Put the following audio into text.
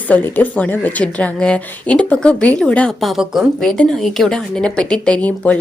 சொல்லிட்டு போனை வச்சிடுறாங்க. இந்த பக்கம் வேலோட அப்பாவுக்கும் வேதநாயகியோட அண்ணனை பற்றி தெரியும் போல.